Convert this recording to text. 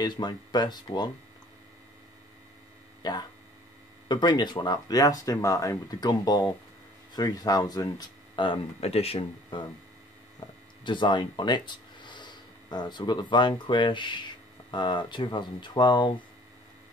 Is my best one. Yeah. But bring this one up. The Aston Martin with the Gumball 3000 edition design on it. So we've got the Vanquish 2012.